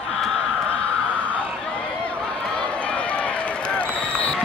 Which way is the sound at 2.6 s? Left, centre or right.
Left.